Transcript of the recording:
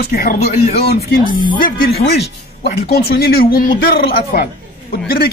كيحرضوا على العنف، كاين بزاف ديال الحوايج، واحد ال contenu اللي هو مضر للأطفال والدري.